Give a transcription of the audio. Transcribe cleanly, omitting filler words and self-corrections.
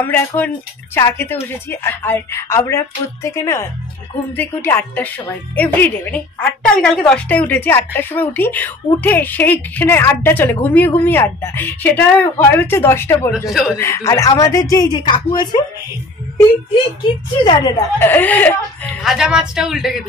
আমরা এখন চা খেতে বসেছি, আর আমরা প্রত্যেকে না ঘুম থেকে উঠি 8টার সময় এভরিডে, মানে 8টা, আমি কালকে 10টায় উঠেছি, 8টার সময় উঠি, উঠে সেইখানে আড্ডা চলে, ঘুমিয়ে ঘুমিয়ে আড্ডা, সেটা হয় হচ্ছে 10টা পর্যন্ত। আর আমাদের যে এই যে কাকু আছে কিচ্ছু জানে না, ভাজা মাছটা উল্টে খেতে।